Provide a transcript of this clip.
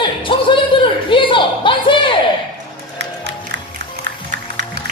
청소년들을 위해서 만세!